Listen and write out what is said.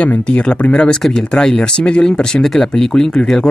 A mentir, la primera vez que vi el tráiler sí me dio la impresión de que la película incluiría algo.